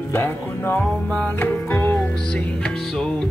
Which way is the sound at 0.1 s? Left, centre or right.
Left.